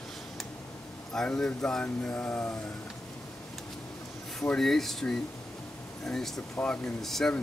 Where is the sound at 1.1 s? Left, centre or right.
Centre.